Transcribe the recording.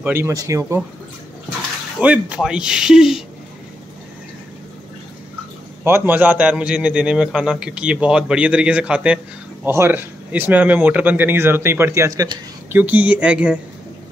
बड़ी मछलियों को। ओए भाई, बहुत मज़ा आता है यार मुझे इन्हें देने में खाना, क्योंकि ये बहुत बढ़िया तरीके से खाते हैं। और इसमें हमें मोटर बंद करने की ज़रूरत नहीं पड़ती आजकल, क्योंकि ये एग है।